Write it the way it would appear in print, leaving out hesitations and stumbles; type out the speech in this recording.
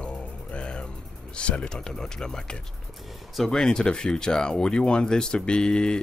sell it onto the market. So going into the future, would you want this to be